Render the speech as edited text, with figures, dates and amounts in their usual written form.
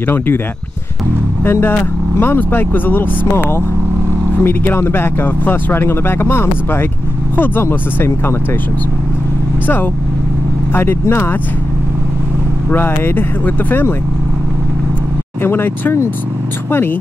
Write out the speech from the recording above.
You don't do that. And Mom's bike was a little small for me to get on the back of, plus riding on the back of Mom's bike holds almost the same connotations. So I did not ride with the family. And when I turned 20,